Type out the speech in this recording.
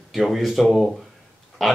Ti ho visto.